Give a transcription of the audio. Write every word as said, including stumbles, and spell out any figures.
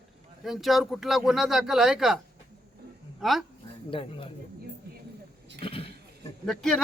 यांच्यावर कुठला गुन्हा दाखल आहे का? हा, नक्की ना?